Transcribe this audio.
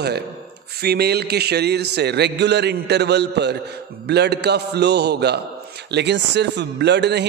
है, फीमेल के शरीर से रेगुलर इंटरवल पर ब्लड का फ्लो होगा, लेकिन सिर्फ ब्लड नहीं।